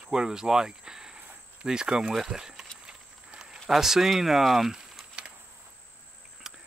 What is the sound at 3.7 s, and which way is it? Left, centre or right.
Speech, centre.